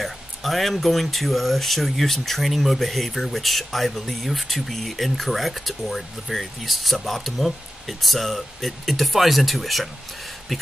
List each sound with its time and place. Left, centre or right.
0.0 s speech: centre